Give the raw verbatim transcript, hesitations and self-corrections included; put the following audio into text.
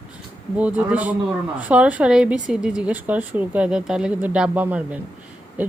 বউ যদি আলোটা বন্ধ করো না। সরাসরি এবিসিডি জিজ্ঞেস করা শুরু করে দেয়, তাহলে কিন্তু ডাব্বা মারবেন। এর।